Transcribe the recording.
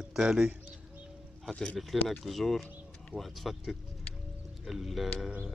بالتالي هتهلك لنا الجذور وهتفتت.